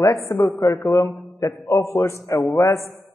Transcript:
Flexible curriculum that offers a vast